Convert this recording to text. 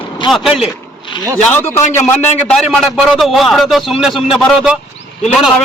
ಕೇಳಿ. ಯಾವ್ದಕ್ಕೂ ಹಂಗೆ ಮೊನ್ನೆ ಹಂಗೆ ದಾರಿ ಮಾಡಕ್ ಬರೋದು, ಹೋಗ್ಬಿಡೋದು, ಸುಮ್ನೆ ಸುಮ್ನೆ ಬರೋದು. ಇಲ್ಲ.